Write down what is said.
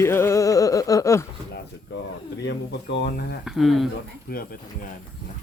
เออเออเออเออเออ ล่าสุดก็เตรียมอุปกรณ์นะฮะ รถเพื่อไปทำงานนะ